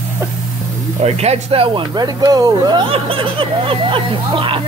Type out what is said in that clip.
All right, catch that one. Ready to go.